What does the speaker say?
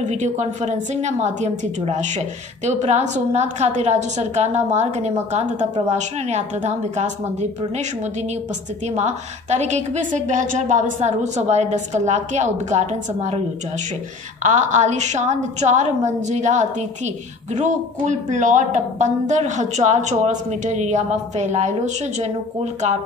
Video કોન્ફરન્સિંગના માધ્યમથી જોડાશે. તે ઉપરાંત સોમનાથ ખાતે રાજ્ય સરકારના માર્ગ અને મકાન તથા પ્રવાસન અને યાત્રાધામ વિકાસ મંત્રી પૂર્ણેશ મોદીની ઉપસ્થિતિમાં તારીખ 21/1/2022ના રોજ સવારે 10 કલાકે આ ઉદ્ઘાટન સમારોહ યોજાશે. આ આલિશાન ચાર મંજિલા અતિથિ ગૃહ કુલ પ્લોટ 15,000 ચોરસ મીટર એરિયામાં ફેલાયેલો છે, જેનું કુલ